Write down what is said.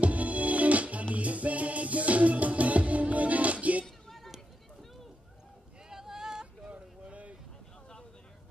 I need a bad girl. Get.